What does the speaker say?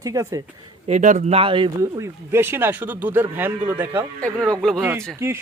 ঠিক আছে, এটার না ওই বেশি না, শুধু দুধের ভ্যানগুলো দেখাও, এগুলো রোগগুলো বোঝা যাচ্ছে। কি।